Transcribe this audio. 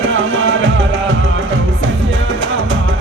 Rama Rara Kaushalya Rama.